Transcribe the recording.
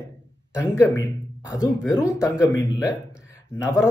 தங்க மீன், அதுவும் வெறும் தங்க மீன்ல.